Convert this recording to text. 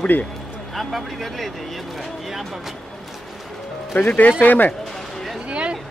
पापडी आहे. आम पापडी वेगळे येते. हे बघा, हे आम पापडी. त्याची टेस्ट सेम आहे.